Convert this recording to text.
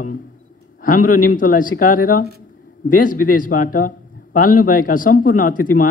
हाम्रो निम्तोलाई स्वीकारेर देश विदेशबाट पाल्नुभएका सम्पूर्ण अतिथि।